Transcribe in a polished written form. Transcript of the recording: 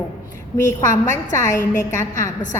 มีความมั่นใจในการอ่านภาษา